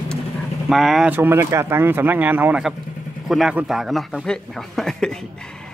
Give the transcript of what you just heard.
มาชมบรรยากาศทางสำนักงานเฮานะครับ คุ้นหน้าคุ้นตากันเนาะ ตังเพนะครับ